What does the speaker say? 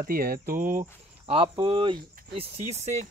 आती है तो आप इस चीज़ से।